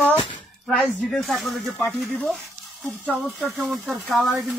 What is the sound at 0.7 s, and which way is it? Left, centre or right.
Speech, centre.